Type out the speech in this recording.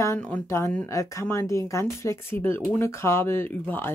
Und dann kann man den ganz flexibel ohne Kabel überall.